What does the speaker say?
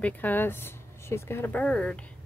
Because she's got a bird.